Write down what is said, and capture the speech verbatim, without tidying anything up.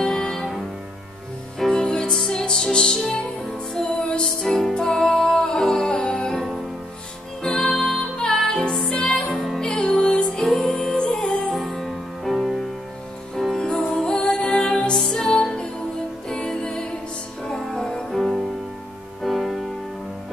Oh, it's such a shame for us to part. Nobody said it was easy. No one ever said it would be this hard.